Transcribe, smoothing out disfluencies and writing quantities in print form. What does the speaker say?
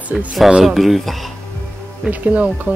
Israelsson. Gruva. Vilken omgång.